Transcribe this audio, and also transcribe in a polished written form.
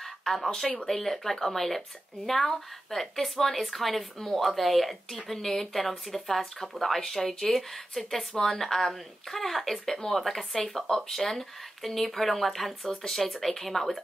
I'll show you what they look like on my lips now, but this one is kind of more of a deeper nude than obviously the first couple that I showed you. So this one kind of is a bit more of like a safer option. The new Pro Longwear pencils, the shades that they came out with